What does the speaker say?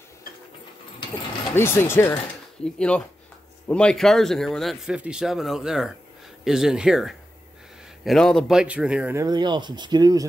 These things here, you know, when my car's in here, when that 57 out there is in here, and all the bikes are in here and everything else, and skidoos and